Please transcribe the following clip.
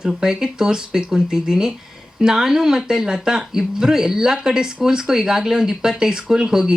ರೂಪಾಯಿಗೆ ತೋರಿಸ್ಬೇಕು ಅಂತಿದ್ದೀನಿ. ನಾನು ಮತ್ತು ಲತಾ ಇಬ್ಬರು ಎಲ್ಲ ಕಡೆ ಸ್ಕೂಲ್ಸ್ಗೂ ಈಗಾಗಲೇ ಒಂದು 25 ಸ್ಕೂಲ್ಗೆ ಹೋಗಿ.